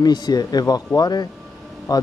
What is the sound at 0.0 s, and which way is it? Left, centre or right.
Speech, left.